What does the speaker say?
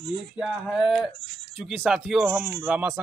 ये क्या है, चूंकि साथियों हम रामाशंकर।